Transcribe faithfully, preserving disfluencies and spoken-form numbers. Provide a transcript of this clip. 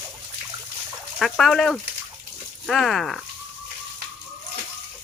ตักเป้าเร็ว อ่า